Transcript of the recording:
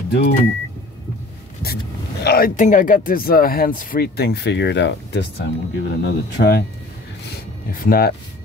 Do I think I got this hands-free thing figured out this time. We'll give it another try. If not,